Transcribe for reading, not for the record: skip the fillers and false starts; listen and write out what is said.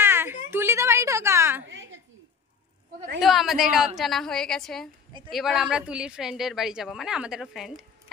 তুলি তো বাড়ি ঢোকা। তো আমাদের রথ টানা হয়ে গেছে, এবার আমরা তুলির ফ্রেন্ডের বাড়ি যাব, মানে আমাদেরও ফ্রেন্ড।